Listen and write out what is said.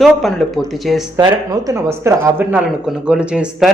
పనులు పూర్తి చేస్తారు. నూతన వస్త్ర ఆభరణాలను కొనుగోలు చేస్తారు.